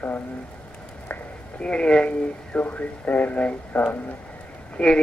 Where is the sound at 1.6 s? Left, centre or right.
Left.